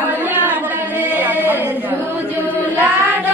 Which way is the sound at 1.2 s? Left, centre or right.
Right.